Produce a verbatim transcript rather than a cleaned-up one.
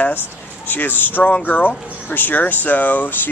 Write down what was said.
She is a strong girl for sure, so she